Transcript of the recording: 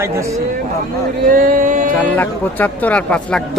4 lakh 75 আর 5 lakh.